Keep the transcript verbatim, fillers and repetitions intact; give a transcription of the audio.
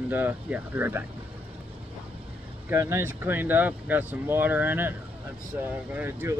uh, yeah, I'll be right back. Got it nice cleaned up, got some water in it. Let's uh, go ahead and do a